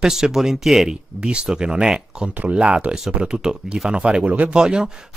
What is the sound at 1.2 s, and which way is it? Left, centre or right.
Speech, centre.